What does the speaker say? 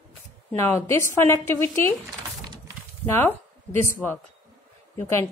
Now this fun activity, now this work. You can